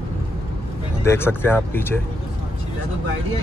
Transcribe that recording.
देख सकते हैं आप पीछे।